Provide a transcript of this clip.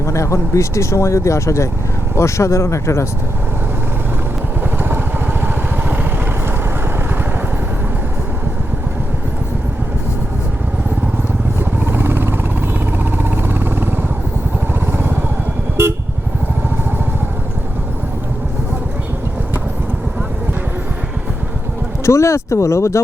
মানে এখন বৃষ্টির সময় যদি আসা যায়, অসাধারণ একটা রাস্তা। চলে আসতে বলো।